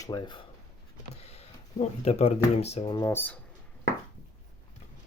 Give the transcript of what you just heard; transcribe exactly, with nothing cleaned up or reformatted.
Шлейф. Ну і тепер дивимося у нас.